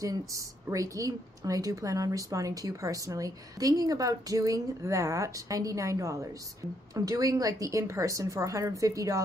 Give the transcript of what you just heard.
Reiki, and I do plan on responding to you personally. Thinking about doing that, $99. I'm doing like the in-person for $150.